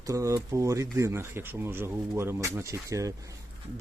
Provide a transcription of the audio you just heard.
По рідинах, якщо ми вже говоримо, значить.